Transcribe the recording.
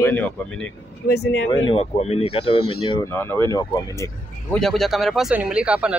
Wewe ni wa kuaminika. Huwezi niamini. Wewe ni wa kuaminika, hata wewe mwenyewe unaona wewe ni wa kuaminika. Kuja kuja, camera person, mulika hapa na.